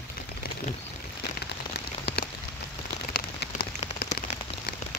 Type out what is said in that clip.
Yes.